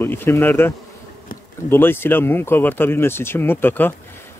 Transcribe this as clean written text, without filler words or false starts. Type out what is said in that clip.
İklimlerde. Dolayısıyla mum kabartabilmesi için mutlaka